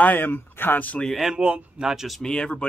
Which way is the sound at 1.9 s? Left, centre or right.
Centre.